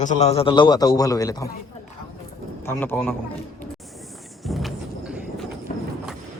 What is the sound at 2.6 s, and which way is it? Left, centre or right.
Speech, centre.